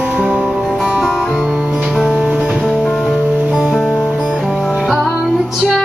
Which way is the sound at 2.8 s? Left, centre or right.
Centre.